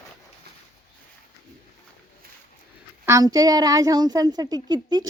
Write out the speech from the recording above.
आमच्या या राजहंसांसाठी किती.